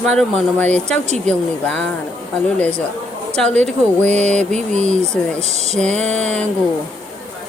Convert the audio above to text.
ကျမတို့မောင်နှမတွေကြောက်ကြည့်ပြုံးနေပါလို့။ဘာလို့လဲဆိုတော့ကြောက်လေးတစ်ခုဝယ်ပြီးပြီဆိုရင်ရန်ကို။